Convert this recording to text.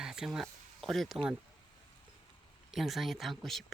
정말 오랫동안 영상에 담고 싶어.